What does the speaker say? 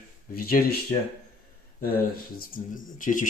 Widzieliście, dzieci.